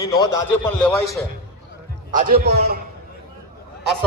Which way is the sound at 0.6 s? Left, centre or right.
Centre.